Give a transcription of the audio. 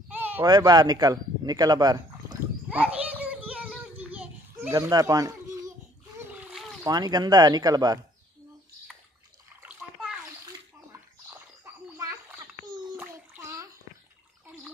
اوئے باہر نکل، نکل آ باہر۔ گندا ہے پانی، پانی گندا ہے، نکل باہر۔